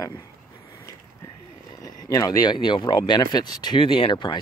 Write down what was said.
the overall benefits to the enterprise.